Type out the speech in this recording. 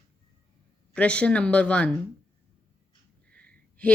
پرشن نمبر 1۔